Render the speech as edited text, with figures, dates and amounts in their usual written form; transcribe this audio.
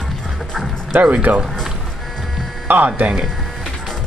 There we go. Ah, oh, dang it.